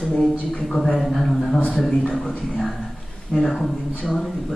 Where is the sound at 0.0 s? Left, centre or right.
Centre.